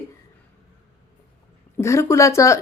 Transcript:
घरकुलाचा.